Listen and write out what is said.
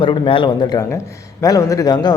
மறுபடியும் மேலே வந்துடுறாங்க. மேலே வந்துட்டு கங்கா.